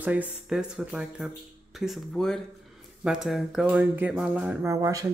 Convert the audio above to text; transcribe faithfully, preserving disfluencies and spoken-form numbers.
Place this with like a piece of wood. About to go and get my my wash and